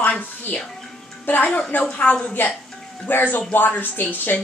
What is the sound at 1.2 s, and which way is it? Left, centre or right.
Speech, left.